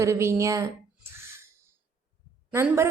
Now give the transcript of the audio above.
பெறுவீங்க. நண்பர்கள்.